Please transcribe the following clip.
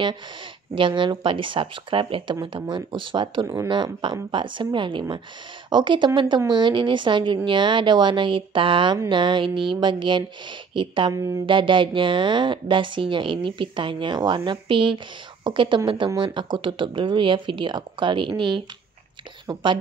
Jangan lupa di subscribe ya teman-teman, Uswatun Una 4495. Oke teman-teman, ini selanjutnya ada warna hitam. Nah, ini bagian hitam dadanya, dasinya ini pitanya warna pink. Oke teman-teman, aku tutup dulu ya video aku kali ini. Lupa.